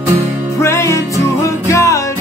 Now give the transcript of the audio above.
Praying to her God.